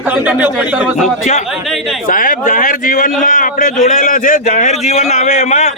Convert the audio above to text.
મુખ્ય સાહેબ, જાહેર જીવનમાં આપણે જોડાયેલા છે. જાહેર જીવન આવે એમાં.